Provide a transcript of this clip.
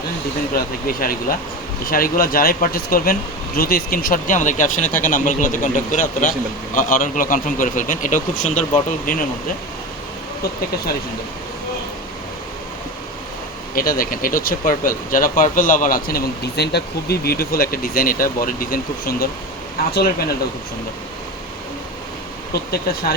Design করা থাকবে এই শাড়িগুলো। এই শাড়িগুলো যারাই পারচেস করবেন, দ্রুত স্ক্রিনশট দিয়ে আমাদের ক্যাপশনে থাকা নাম্বারগুলোতে কন্ট্যাক্ট করে আপনারা অর্ডারগুলো কনফার্ম করে ফেলবেন। এটাও খুব সুন্দর বটল গ্রিনের মধ্যে, প্রত্যেকটা শাড়ি সুন্দর। এটা দেখেন, এটা হচ্ছে পার্পল। যারা পার্পল লাভার আছেন এবং ডিজাইনটা খুবই বিউটিফুল একটা ডিজাইন, এটা বডির ডিজাইন খুব সুন্দর, আঁচলের প্যানেলটাও খুব সুন্দর। প্রত্যেকটা শাড়ি।